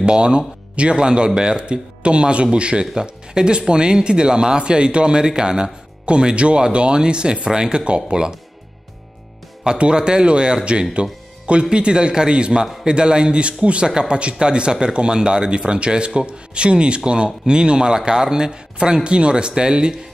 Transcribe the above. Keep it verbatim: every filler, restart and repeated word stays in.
Bono, Girlando Alberti, Tommaso Buscetta ed esponenti della mafia italo-americana come Joe Adonis e Frank Coppola. A Turatello e Argento, colpiti dal carisma e dalla indiscussa capacità di saper comandare di Francesco, si uniscono Nino Malacarne, Franchino Restelli.